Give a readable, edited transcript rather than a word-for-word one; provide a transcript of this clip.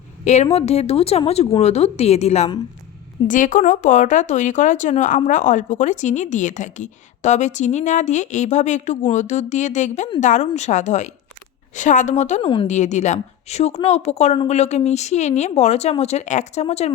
এর মধ্যে 2 চামচ গুঁড়ো দুধ দিয়ে দিলাম। যে কোনো পরোটা তৈরি করার জন্য আমরা অল্প করে চিনি দিয়ে থাকি, তবে চিনি না দিয়ে এইভাবে একটু গুঁড়ো দুধ দিয়ে দেখবেন দারুণ স্বাদ হয়। স্বাদ মতো নুন দিয়ে দিলাম। শুকনো উপকরণগুলোকে মিশিয়ে নিয়ে বড় চামচের 1 চামচের।